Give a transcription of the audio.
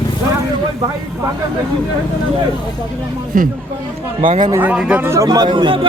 Mangan.